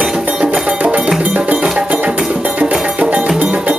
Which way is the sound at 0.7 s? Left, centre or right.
Right.